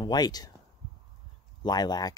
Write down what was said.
White lilac.